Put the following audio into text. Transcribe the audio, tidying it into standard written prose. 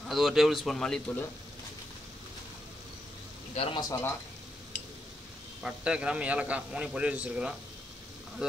அது ஒரு table spoon மல்லித்தூள், கரம் மசாலா, பட்டை, கிராம்பு, ஏலக்காய் மூணையும் பொடி வச்சுருக்கிறோம். அது.